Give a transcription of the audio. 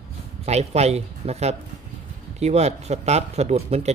สายไฟนะครับ ที่ว่าสตาร์ทสะดุดเหมือนจะ